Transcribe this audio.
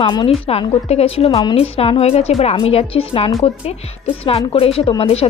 মামনি স্নান করতে গেছিলো, মামনি স্নান হয়ে গেছে, এবার আমি যাচ্ছি স্নান করতে। তো স্নান করে এসে তোমাদের সাথে।